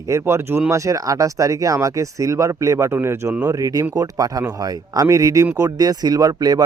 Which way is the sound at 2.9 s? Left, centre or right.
Right.